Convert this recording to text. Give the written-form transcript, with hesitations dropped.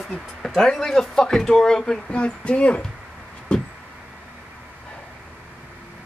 Did I leave the fucking door open? God damn it.